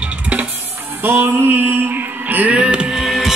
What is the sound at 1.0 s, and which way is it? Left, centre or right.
Music, right.